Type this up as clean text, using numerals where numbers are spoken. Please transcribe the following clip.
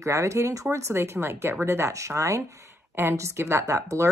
gravitating towards, so they can like get rid of that shine and just give that blur.